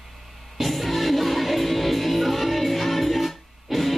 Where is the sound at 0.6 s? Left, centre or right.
Centre.